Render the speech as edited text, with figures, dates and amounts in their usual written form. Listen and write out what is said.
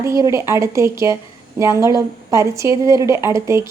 അടുത്തേക്ക് ഞങ്ങളും പരിച്ഛേദിതരുടെ അടുത്തേക്ക്.